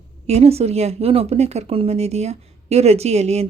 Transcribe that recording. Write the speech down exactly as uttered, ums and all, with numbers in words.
ಏನೋ ಸೂರ್ಯ, ಇವನೊಬ್ಬನೇ ಕರ್ಕೊಂಡು ಬಂದಿದೀಯಾ, ಇವ್ರ ಅಜ್ಜಿ ಎಲ್ಲಿ?